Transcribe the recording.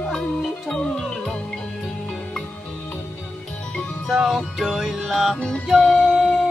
Anh trong lòng sao trời làm gió.